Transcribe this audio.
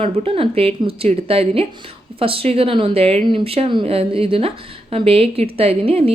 ಮಾಡಿಬಿಟ್ಟು ನಾನು ಪ್ಲೇಟ್ ಮುಚ್ಚಿ ಇಡ್ತಾಯಿದ್ದೀನಿ. ಫಸ್ಟಿಗೆ ನಾನು ಒಂದು 2 ನಿಮಿಷ ಇದನ್ನು ಬೇಯಕ್ಕೆ ಇಡ್ತಾಯಿದ್ದೀನಿ.